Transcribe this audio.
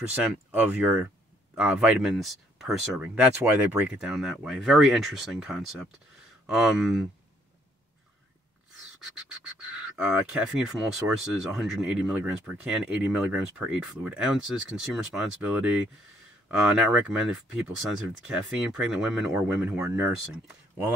of your vitamins per serving. That's why they break it down that way. Very interesting concept. Caffeine from all sources, 180 milligrams per can, 80 milligrams per 8 fluid ounces. Consumer responsibility. Not recommended for people sensitive to caffeine, pregnant women, or women who are nursing. Well,